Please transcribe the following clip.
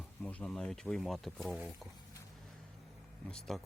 Можна навіть виймати проволоку. Ось так.